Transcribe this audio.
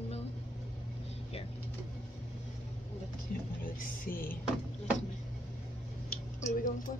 Here. Can't really see. What are we going for?